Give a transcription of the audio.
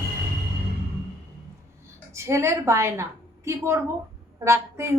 ছেলের বায়না, কি করব, রাখতেই।